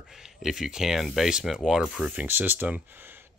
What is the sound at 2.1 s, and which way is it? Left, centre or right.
Speech, right.